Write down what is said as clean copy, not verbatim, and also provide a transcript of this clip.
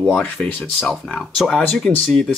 Watch face itself now. So as you can see, this